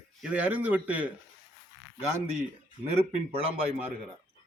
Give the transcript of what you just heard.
இதை அறிந்துவிட்டு காந்தி நெருப்பின் பிழம்பாய் மாறுகிறார்.